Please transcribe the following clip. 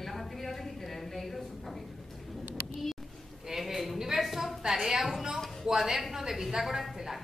Las actividades y tener leído esos capítulos. Que es el universo, tarea 1, cuaderno de bitácora estelar.